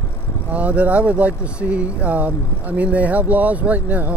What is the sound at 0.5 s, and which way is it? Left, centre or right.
Speech, centre.